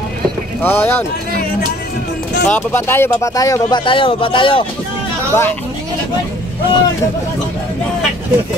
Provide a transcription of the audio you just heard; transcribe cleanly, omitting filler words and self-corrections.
Oh, yan. Oh, baba tayo, baba tayo, baba tayo, baba tayo. Ba.